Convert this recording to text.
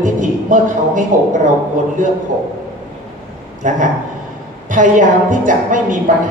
ทิฏฐิเมื่อเขาให้6เราควรเลือก6นะคะ พยายามที่จะไม่มีปัญ